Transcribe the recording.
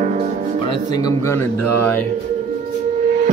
But I think I'm gonna die.